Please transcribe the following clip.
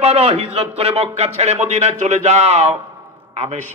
পারো, হিজরত করে মক্কা ছেড়ে মদিনায় চলে যাও। আমি।